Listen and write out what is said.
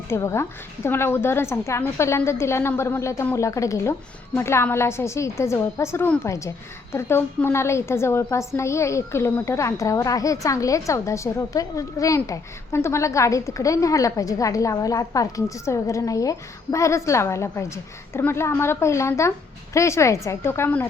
ते बघा, मी तुम्हाला उदाहरण सांगते. आम्ही पहिल्यांदा दिला नंबर म्हटलं, त्या मुलाकडे गेलो. म्हटलं आम्हाला अशी अशी इथं जवळपास रूम पाहिजे. तर तो म्हणाला, इथं जवळपास नाही आहे, 1 किलोमीटर अंतरावर आहे, चांगले आहे, 1400 रुपये रेंट आहे, पण तुम्हाला गाडी तिकडे न्यायला पाहिजे. गाडी लावायला आत पार्किंगची सोय वगैरे नाही आहे, बाहेरच लावायला पाहिजे. तर म्हटलं आम्हाला पहिल्यांदा फ्रेश व्हायचं आहे. तो काय म्हणत.